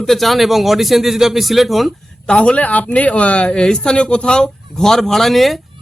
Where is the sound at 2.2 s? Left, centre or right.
Left; by 5.6 s centre.